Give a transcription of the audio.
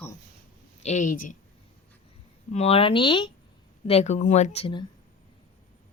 এই যে মহারানী দেখো ঘুমাচ্ছে না।